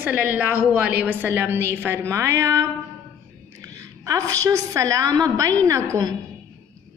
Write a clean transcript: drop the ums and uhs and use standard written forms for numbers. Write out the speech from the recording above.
सल्लल्लाहु अलैहि वसल्लम ने फरमाया, अफ़शुस्सलाम बैनकुम।